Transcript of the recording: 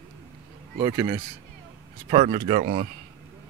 Look, and his partner's got one.